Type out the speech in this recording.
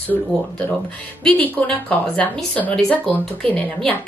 Wardrobe. Vi dico una cosa, mi sono resa conto che nella mia